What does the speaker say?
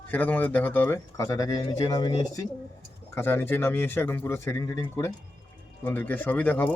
সেটা তোমাদের দেখাতে হবে। খাঁচাটাকে নিচে নামিয়ে নিয়ে এসেছি, খাঁচা নিচে নামিয়ে এসে একদম পুরো সেটিং টেটিং করে তোমাদেরকে সবই দেখাবো।